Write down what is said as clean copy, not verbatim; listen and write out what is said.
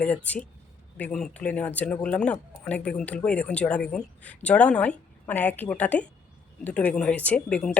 যাচ্ছি বেগুন তুলে নেওয়ার জন্য। বললাম না অনেক বেগুন তুলবো। এই দেখুন জোড়া বেগুন, জোড়া নয় মানে একই বোটাতে দুটো বেগুন হয়েছে। বেগুনটা।